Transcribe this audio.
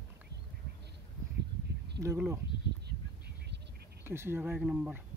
देख लो कैसी जगह, एक नंबर।